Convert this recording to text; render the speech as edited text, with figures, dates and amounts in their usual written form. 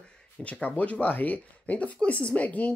A gente acabou de varrer, ainda ficou esses meguinhos.